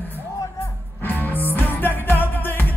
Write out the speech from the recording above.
Snoop Doggy Dogg.